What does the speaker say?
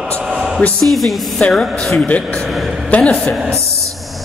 Receiving therapeutic benefits.